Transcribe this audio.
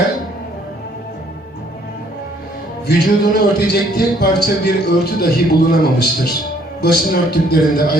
Vücudunu örtecek tek parça bir örtü dahi bulunamamıştır. Başını örttüklerinde.